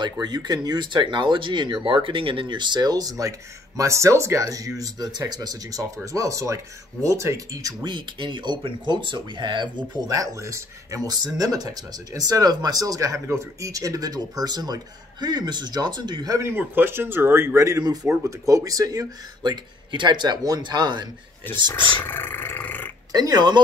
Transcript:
Like where you can use technology in your marketing and in your sales. And like my sales guys use the text messaging software as well. So like we'll take each week any open quotes that we have, we'll pull that list and we'll send them a text message instead of my sales guy having to go through each individual person. Like, hey, Mrs. Johnson, do you have any more questions or are you ready to move forward with the quote we sent you? Like he types that one time and just, and you know,